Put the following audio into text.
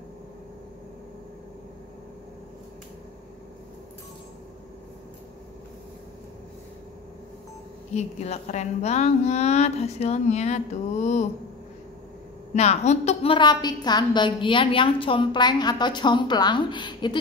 Ih, gila keren banget hasilnya tuh. Nah, untuk merapikan bagian yang compleng atau complang itu